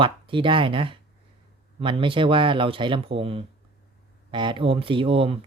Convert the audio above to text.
วัตต์ที่ได้นะ มันไม่ใช่ว่าเราใช้ลำโพง 8 โอห์ม 4 โอห์ม